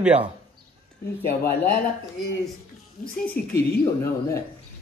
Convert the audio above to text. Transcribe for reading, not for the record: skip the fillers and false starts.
Bial? Então, mas lá ela, eles, não sei se queria ou não, né?